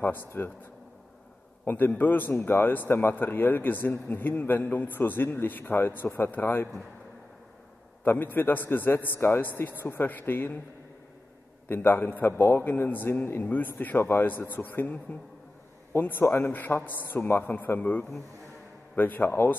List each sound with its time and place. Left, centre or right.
0.0 s a man's voice: left
1.6 s a man's voice: left
8.0 s a man's voice: left
11.7 s a man's voice: left